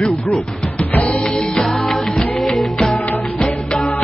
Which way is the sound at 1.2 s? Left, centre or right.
Centre.